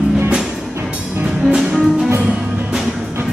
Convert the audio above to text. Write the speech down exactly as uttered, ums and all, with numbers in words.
(no speech)